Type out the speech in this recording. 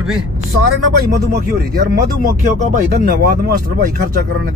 भी सारे ना भाई मधुमक्खी हो रही थी यार। मधुमक्खियों का भाई धन्यवाद मास्टर भाई खर्चा करने।